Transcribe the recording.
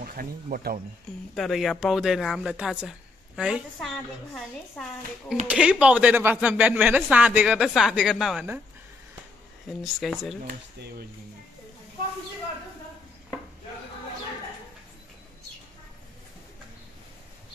खाने बटाउने। तर यहाँ पाउँदैन, हामीलाई थाहा छ है। केही पाउँदैन वास्तवमा बिहान बिहान साँधेको त साँधेको नभन। हेर्नुहोस् गाइजहरू। नमस्ते।